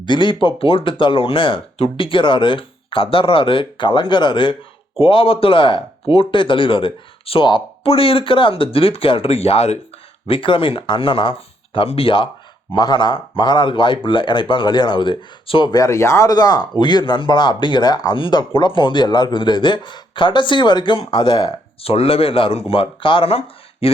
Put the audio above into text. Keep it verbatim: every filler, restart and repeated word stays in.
திலீப்பை போட்டு தள்ளோடனே துடிக்கிறாரு, கதறாரு, கலங்குறாரு, கோபத்தில் போட்டே தள்ளிடுறாரு. ஸோ அப்படி இருக்கிற அந்த திலீப் கேரக்டர் யார்? விக்ரமின் அண்ணனா, தம்பியா, மகனா? மகனா இருக்க வாய்ப்பு இல்லை, ஏன்னா இப்போ கல்யாணம் ஆகுது. ஸோ வேற யாரு தான் உயிர் நண்பனா அப்படிங்கிற அந்த குழப்பம் வந்து எல்லாருக்கும் இருந்துட்டு கடைசி வரைக்கும் அதை சொல்லவே இல்லை அருண்குமார். காரணம் இது.